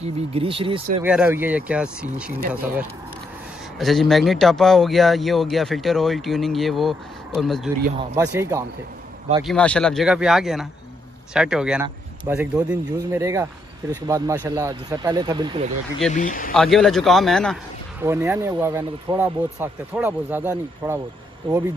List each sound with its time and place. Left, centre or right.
0.0 s speech: right
1.0 s speech: centre
3.7 s speech: centre
9.4 s speech: centre
16.1 s speech: left
16.5 s speech: centre
18.0 s speech: centre